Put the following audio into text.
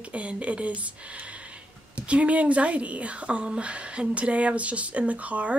And it is giving me anxiety. And today I was just in the car.